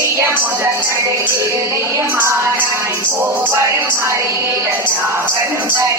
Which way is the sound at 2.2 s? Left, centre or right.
Right.